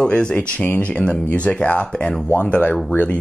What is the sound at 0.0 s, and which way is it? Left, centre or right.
Speech, centre.